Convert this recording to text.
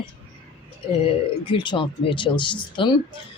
Gül çoğaltmaya çalıştım.